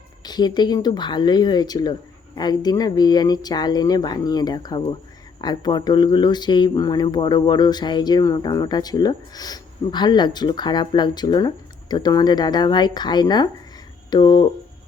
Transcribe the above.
খেতে কিন্তু ভালোই হয়েছিল। একদিন না বিরিয়ানির চাল এনে বানিয়ে দেখাবো। আর পটলগুলো সেই মানে বড় বড় সাইজের মোটা মোটা ছিল, ভালো লাগছিলো, খারাপ লাগছিলো না। তো তোমাদের দাদা ভাই খায় না, তো।